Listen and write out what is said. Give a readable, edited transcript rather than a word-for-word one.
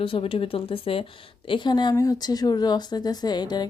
ছবি টবি তুলতেছে। এখানে আমি হচ্ছে সূর্য অস্ত হইতেছে এটার।